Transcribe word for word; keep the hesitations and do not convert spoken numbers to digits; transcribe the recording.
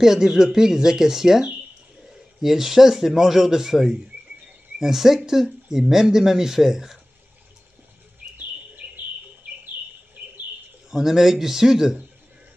Développée des acacias et elle chasse les mangeurs de feuilles, insectes et même des mammifères. En Amérique du Sud,